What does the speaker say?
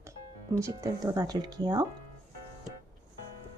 음식들도 놔줄게요.